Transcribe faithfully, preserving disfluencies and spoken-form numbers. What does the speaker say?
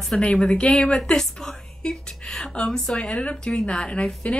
That's the name of the game at this point. Um, so I ended up doing that and I finished.